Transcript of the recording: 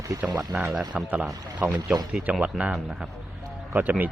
ที่จังหวัดน่านและทำตลาดทองลินจงที่จังหวัดน่านนะครับ ก็จะมี